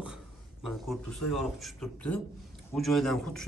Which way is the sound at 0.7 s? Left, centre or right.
Centre.